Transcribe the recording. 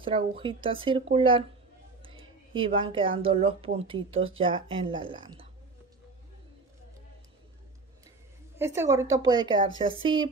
Nuestra agujita circular y van quedando los puntitos ya en la lana. Este gorrito puede quedarse así,